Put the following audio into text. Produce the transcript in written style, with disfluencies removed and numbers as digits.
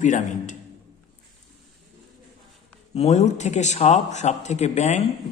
Pyramid. ময়ূর থেকে সাপ, সাপ থেকে ব্যাঙ,